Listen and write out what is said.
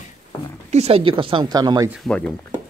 Kiszedjük, aztán utána majd vagyunk.